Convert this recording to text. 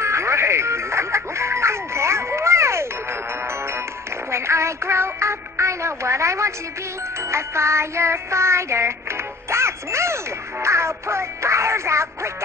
Great! I can't wait! When I grow up, I know what I want to be. A firefighter. That's me! I'll put fires out quick.